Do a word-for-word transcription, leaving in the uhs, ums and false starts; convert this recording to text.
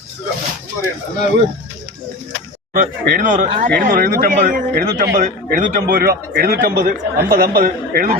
എഴുന്നൂറ്, എഴുന്നൂറ്, എഴുന്നൂറ്റമ്പത്, എഴുന്നൂറ്റമ്പത്, എഴുന്നൂറ്റമ്പത് രൂപ, എഴുന്നൂറ്റമ്പത്, അമ്പത്, അമ്പത്, എഴുന്നൂറ്റി.